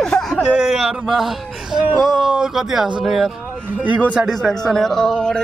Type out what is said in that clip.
ए यार मा ओ कति हाँस्नु यार, इगो सेटिस्फ्याक्सन यार।